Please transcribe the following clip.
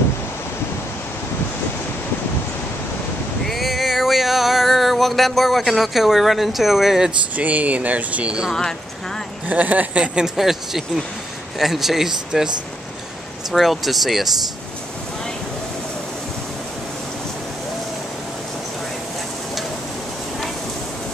Here we are, walking down the boardwalk, and look who we run into. It's Jean. There's Jean. God, hi. There's Jean. And she's just thrilled to see us.